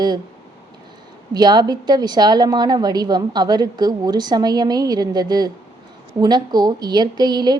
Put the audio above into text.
வியாபித்த விசாலமான வடிவம் அவருக்கு ஒரு சமயமே இருந்தது. உனக்கோ இயற்கையிலே.